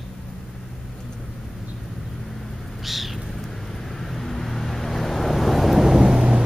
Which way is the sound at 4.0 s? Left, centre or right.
Centre.